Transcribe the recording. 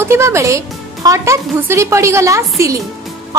ଥିବା ବେଳେ ହଠାତ୍ ଭୁଶୁଡ଼ି ପଡ଼ିଗଲା ସିଲିଂ।